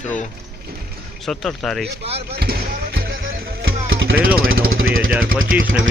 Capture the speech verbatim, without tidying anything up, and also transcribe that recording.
મિત્રો, સત્તર તારીખ, પહેલો મહિનો, બે હજાર પચીસને.